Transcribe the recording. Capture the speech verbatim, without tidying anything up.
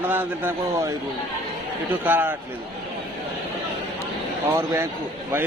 అన్నదానం తింటానికి కూడా ఇటు ఎటు కారాడట్లేదు. Power bank.